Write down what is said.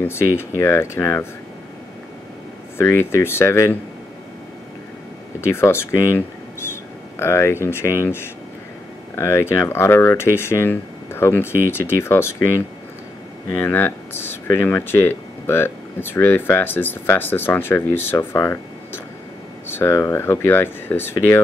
You can see, yeah, I can have 3 through 7. The default screen, you can change. You can have auto rotation, the home key to default screen, and that's pretty much it. But it's really fast. It's the fastest launcher I've used so far. So I hope you liked this video.